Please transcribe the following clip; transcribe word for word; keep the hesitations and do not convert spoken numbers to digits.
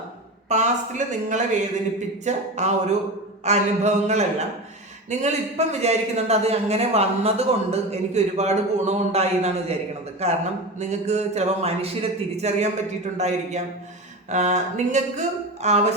പാസ്റ്റിൽ നിങ്ങളെ വേദനിപ്പിച്ച ആ ഒരു അനുഭവങ്ങളെല്ലാം നിങ്ങളിപ്പം വിചാരിക്കുന്നുണ്ട് അത് അങ്ങനെ വന്നത് കൊണ്ട് എനിക്ക് ഒരുപാട് ഗുണമുണ്ടായി എന്നാണ് വിചാരിക്കുന്നത്. കാരണം നിങ്ങൾക്ക് ചിലപ്പോൾ മനുഷ്യരെ തിരിച്ചറിയാൻ പറ്റിയിട്ടുണ്ടായിരിക്കാം. നിങ്ങൾക്ക് ആവശ്യം.